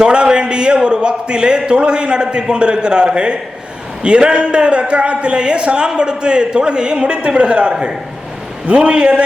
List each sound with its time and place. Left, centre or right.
0.0 s speech: right